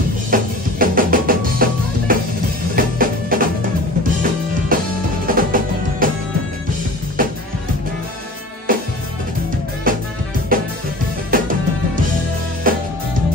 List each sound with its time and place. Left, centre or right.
0.3 s music: right
4.7 s music: right
7.2 s music: right
8.7 s music: right
9.9 s music: right
12.7 s music: right